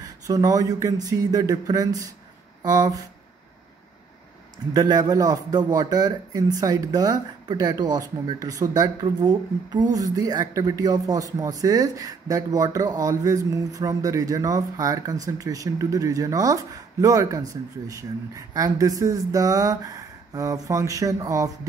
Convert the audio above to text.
So now you can see the difference of the level of the water inside the potato osmometer. So that proves the activity of osmosis, that water always moves from the region of higher concentration to the region of lower concentration. And this is the function of